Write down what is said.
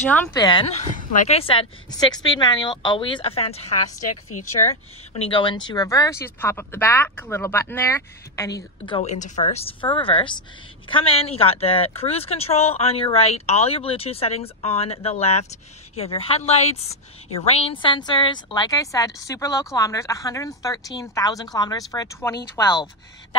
Jump in. Like I said, 6-speed manual, always a fantastic feature. When you go into reverse, you just pop up the back, little button there, and you go into first for reverse. You come in, you got the cruise control on your right, all your Bluetooth settings on the left. You have your headlights, your rain sensors. Like I said, super low kilometers, 113,000 kilometers for a 2012.